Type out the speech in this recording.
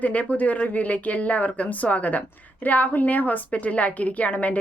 ഇതിന്റെ പുതിയൊരു റിവ്യൂയിലേക്ക് എല്ലാവർക്കും സ്വാഗതം. രാഹുലിനെ ഹോസ്പിറ്റലിലാക്കിയിരിക്കുകയാണ്. മെന്റലി.